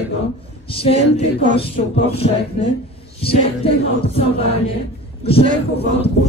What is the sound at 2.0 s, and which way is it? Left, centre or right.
Music, centre.